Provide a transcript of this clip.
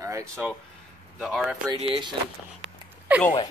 All right, so the RF radiation, go away.